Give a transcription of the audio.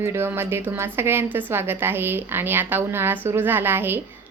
व्हिडिओमध्ये तुम्हा सगळ्यांचं स्वागत आहे. आणि आता उन्हाळा सुरू झाला आहे.